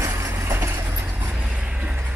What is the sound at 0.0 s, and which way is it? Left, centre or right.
Vehicle, right.